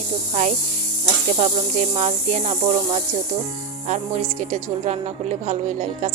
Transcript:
তো খাই। আজকে ভাবলাম যে মাছ দিয়ে না, বড় মাছ যেহেতু, আর মরিচ কেটে ঝোল রান্না করলে ভালোই লাগে।